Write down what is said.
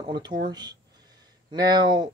On a Taurus. Now,